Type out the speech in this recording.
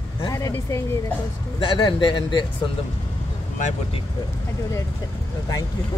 ആരാ ഡിസൈൻ ചെയ്ത കോസ്റ്റ്യൂം? അത് എന്റെ സ്വന്തം my boutique. അടിപൊളിയായിട്ട്. Thank you.